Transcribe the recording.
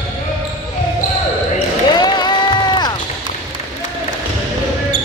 Yeah.